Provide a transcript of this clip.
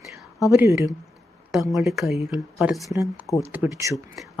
അവരുവരും തങ്ങളുടെ കൈകൾ പരസ്പരം കോർത്തുപിടിച്ചു.